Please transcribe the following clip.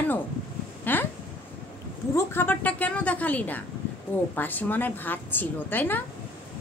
হ্যাঁ, পুরো খাবারটা কেন দেখালি না? ও পাশে মনে হয় ভাত ছিল, তাই না?